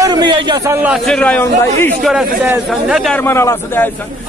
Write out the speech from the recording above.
Görməyəcəksən Laçın rayonunda iş görəsi deyilsən, nə dərman alası deyilsən.